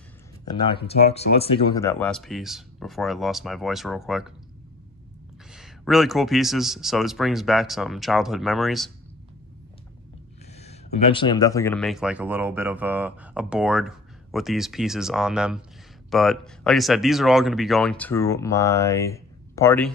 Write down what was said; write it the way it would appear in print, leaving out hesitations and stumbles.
And now I can talk. So let's take a look at that last piece before I lost my voice real quick. Really cool pieces. So this brings back some childhood memories. Eventually, I'm definitely going to make like a little bit of a board with these pieces on them. But like I said, these are all going to be going to my party.